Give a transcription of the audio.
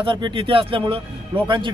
बाजारपेठ इथे असल्यामुळं लोकांची.